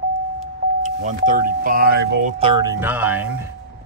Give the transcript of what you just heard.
135,039.